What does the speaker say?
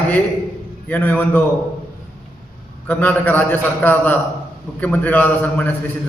ಹಾಗೆ ಏನು ಈ ಒಂದು ಕರ್ನಾಟಕ ರಾಜ್ಯ ಸರ್ಕಾರದ ಮುಖ್ಯಮಂತ್ರಿಗಳಾದ ಸನ್ಮಾನ್ಯ ಶ್ರೀ.